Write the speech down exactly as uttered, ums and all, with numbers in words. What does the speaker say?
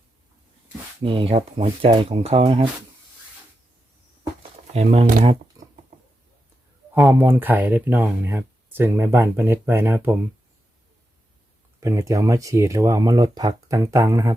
นี่ครับหัวใจของเขานะครับ ไอ้เมืองนะครับ ฮอร์โมนไข่ได้พี่น้องนะครับ ซึ่งแม่บ้านประเนตไว้นะครับผม เป็นกระเจียวมาฉีดหรือว่าเอามาลดผักต่างๆนะครับ